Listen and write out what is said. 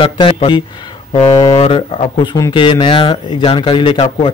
लगता है और आपको सुन के नया एक जानकारी लेके आपको।